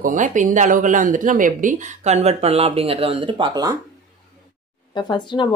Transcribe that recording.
இப்போ இந்த அளவுகள்லாம் வந்துட்டு நம்ம எப்படி கன்வெர்ட் பண்ணலாம் அப்படிங்கிறத வந்துட்டு பார்க்கலாம். இப்போ ஃபஸ்ட்டு நம்ம